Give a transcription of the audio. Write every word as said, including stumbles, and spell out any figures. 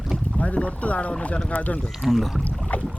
അതിന് തൊട്ട് താഴെ വന്ന് ചേട്ടൻ ഇതുണ്ട്. ഉണ്ടോ?